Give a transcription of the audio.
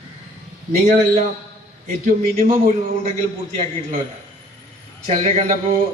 നിങ്ങളെല്ലാം ഏറ്റവും മിനിമം ഒരു റൗണ്ടെങ്കിലും പൂർത്തിയാക്കിയിട്ടുള്ളവരാണ്. ചിലരെ കണ്ടപ്പോൾ.